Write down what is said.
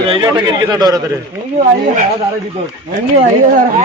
ധൈര്യമായിട്ടൊക്കെ ഇരിക്കുന്നുണ്ടോ ഓരോരുത്തര്? എനിക്ക് വയ്യ.